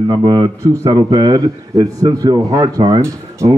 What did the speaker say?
Number 2 saddle pad, it's Sincere Hard Times.